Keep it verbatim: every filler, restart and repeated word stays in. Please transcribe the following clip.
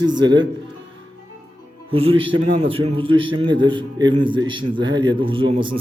Sizlere huzur işlemini anlatıyorum. Huzur işlemi nedir? Evinizde, işinizde, her yerde huzur olmasını